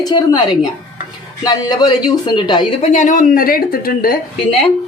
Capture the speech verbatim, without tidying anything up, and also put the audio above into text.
ചെറുനാരങ്ങ നല്ലപോലെ ജ്യൂസ് ഉണ്ട് കേട്ടോ. ഇതിപ്പോ ഞാൻ ഒന്നര എടുത്തിട്ടുണ്ട്. പിന്നെ.